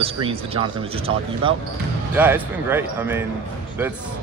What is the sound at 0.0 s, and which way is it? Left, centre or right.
Speech, centre.